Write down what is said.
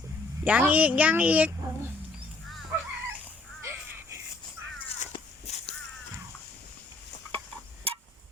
ยังอีก ยังอีก